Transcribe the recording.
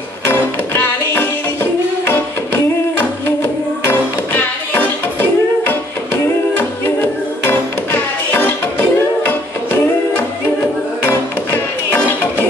I need you, you, you. I need you, you, you. I need you, you, you. I need you.